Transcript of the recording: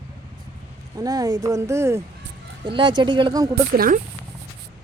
ஆனால் இது வந்து எல்லா செடிகளுக்கும் கொடுக்கலாம்.